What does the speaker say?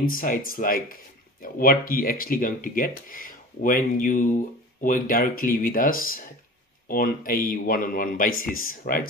Insights like what you're actually going to get when you work directly with us on a one-on-one basis, right?